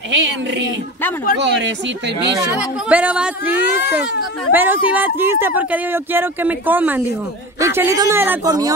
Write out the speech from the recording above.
Henry. Vámonos. Pobrecito el bicho. Pero va triste. Pero sí va triste porque dijo, yo quiero que me coman, dijo. Y Chelito no se la comió.